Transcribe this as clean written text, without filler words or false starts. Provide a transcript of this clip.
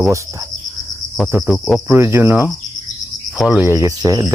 অবস্থা, কতটুকু অপ্রয়োজনীয় ফল হয়ে গেছে।